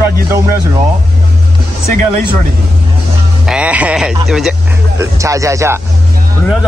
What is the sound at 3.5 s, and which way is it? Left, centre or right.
A man's voice, centre.